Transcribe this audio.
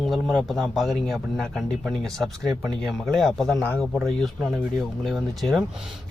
முதல் முறை இப்போ தான் பார்க்குறீங்க அப்படின்னா கண்டிப்பாக நீங்கள் சப்ஸ்கிரைப் பண்ணிக்க மக்களே. அப்போ தான் நாங்கள் போடுற யூஸ்ஃபுல்லான வீடியோ உங்களே வந்து சேரும்.